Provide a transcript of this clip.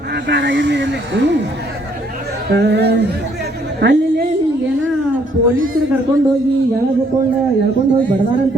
ಬೇಡ, ಇರ್ಲಿ ಇರ್ಲಿ. ಅಲ್ಲಿ ನಿನ್ಗೇನ ಪೊಲೀಸರು ಕರ್ಕೊಂಡು ಹೋಗಿ ಎಳ್ಕೊಂಡು ಹೋಗಿ ಬಡದಾರಂತ.